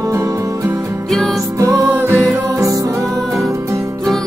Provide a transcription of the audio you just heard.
Dios poderoso, tu